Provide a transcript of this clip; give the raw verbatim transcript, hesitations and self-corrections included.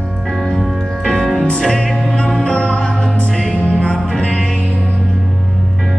And take my mind and take my pain.